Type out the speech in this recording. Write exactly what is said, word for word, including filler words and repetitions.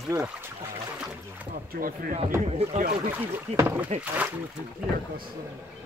Attól függ, Attól függ, ki, ki fogja. Attól függ, ki a kasszon.